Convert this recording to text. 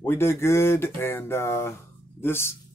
We do good, and this